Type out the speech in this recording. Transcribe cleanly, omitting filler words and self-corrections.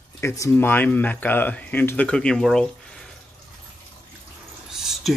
It's my mecca into the cooking world.